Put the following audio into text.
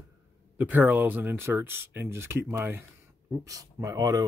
the parallels and inserts and just keep my, oops, my auto.